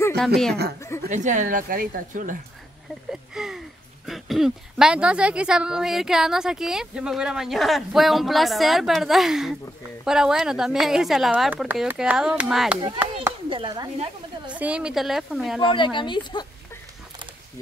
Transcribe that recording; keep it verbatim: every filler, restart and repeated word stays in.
También. Échale la carita chula. Va, entonces quizás vamos a ir quedándonos aquí. Yo me voy a ir a bañar. Fue un placer, ¿verdad? Sí, porque Fuera bueno también irse a lavar porque yo he quedado mal. Sí, mi teléfono ya lo vamos a camisa.